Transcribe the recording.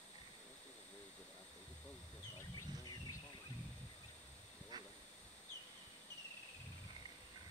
That's not a very good answer. You could probably get back to you can follow me. Yeah, well done.